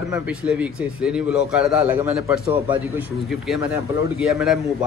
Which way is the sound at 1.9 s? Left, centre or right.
Centre.